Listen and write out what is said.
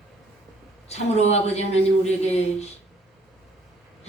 참으로 아버지 하나님, 우리에게.